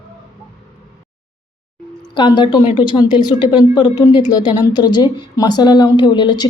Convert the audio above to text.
कांदा टोमॅटो छान तेल सुटेपर्यंत परतून घेतलं. त्यानंतर जे मसाला लावून ठेवलेलं.